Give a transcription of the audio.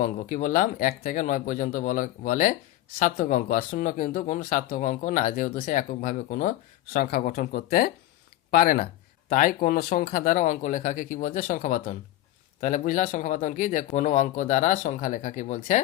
অঙ্ক। কি বললাম? 1 থেকে 9 পর্যন্ত বলে সার্থক অঙ্ক। আর শূন্য কিন্তু কোনো সার্থক অঙ্ক না, যেহেতু সে এককভাবে কোনো সংখ্যা গঠন করতে পারে না। তাই কোনো সংখ্যা দ্বারা অঙ্ক লেখাকে কি বলছে? সংখ্যাপাতন। তাহলে বুঝলাম সংখ্যাপাতন কি, যে কোনো অঙ্ক দ্বারা সংখ্যা লেখাকে বলছে।